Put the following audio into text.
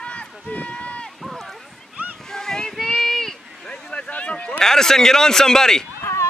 Addison, get on somebody.